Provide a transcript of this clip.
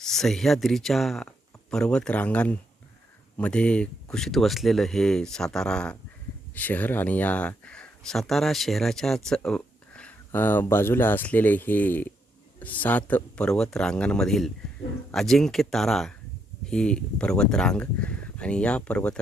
सह्याद्रीच्या पर्वतरांगांमध्ये कुशीत वसलेलं हे सातारा शहर आणि या सातारा शहराच्याच बाजूला असलेले हे सात पर्वतरांगांमधील अजिंक्यतारा ही पर्वतरांग आणि या पर्वत.